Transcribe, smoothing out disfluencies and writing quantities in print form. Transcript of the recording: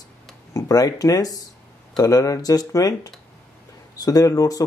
brightness, color adjustment. So there are lots of